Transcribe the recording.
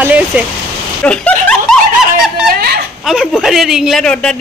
ভালেই হৈছে। আমাৰ বোৱাৰীয়ে ring light order.